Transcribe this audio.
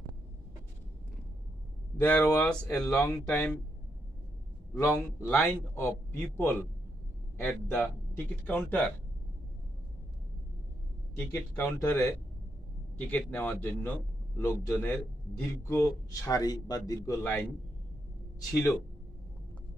There was a long line of people at the ticket counter. Ticket কাউন্টারে ticket নেওয়ার জন্য লোকজনের দীর্ঘ সারি বা দীর্ঘ লাইন ছিল।